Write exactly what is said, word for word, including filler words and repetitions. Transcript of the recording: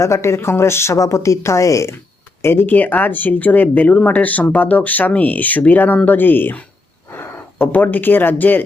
গোলাঘাটের কংগ্রেস সভাপতি তায়ে। এদিকে আজ শিলচরে বেলুড় মঠের সম্পাদক স্বামী সুবীরানন্দজি। অপরদিকে রাজ্যের।